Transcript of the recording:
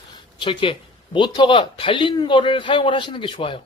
저렇게 모터가 달린 거를 사용을 하시는 게 좋아요.